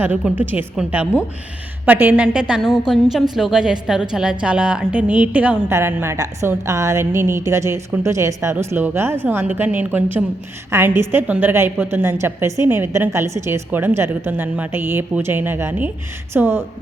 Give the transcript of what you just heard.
చదువుకుంటూ చేసుకుంటాము. బట్ ఏంటంటే తను కొంచెం స్లోగా చేస్తారు, చాలా చాలా అంటే నీట్గా ఉంటారనమాట. సో అవన్నీ నీట్గా చేసుకుంటూ చేస్తారు స్లోగా. సో అందుకని నేను కొంచెం హ్యాండ్ ఇస్తే తొందరగా అయిపోతుందని చెప్పేసి మేమిద్దరం కలిసి చేసుకోవడం జరుగుతుందన్నమాట ఏ పూజ అయినా కానీ. సో.